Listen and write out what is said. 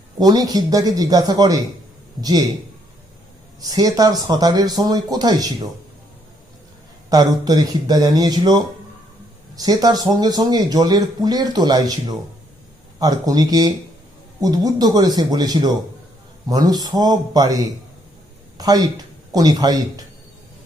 কোনি খিদ্দাকে জিজ্ঞাসা করে যে সে তার সাঁতারের সময় কোথায় ছিল। তার উত্তরে খিদ্দা জানিয়েছিল সে তার সঙ্গে সঙ্গে জলের পুলের তোলায় ছিল। আর কনিকে উদ্বুদ্ধ করে সে বলেছিল, মানুষ সব পারে, ফাইট কোনি ফাইট।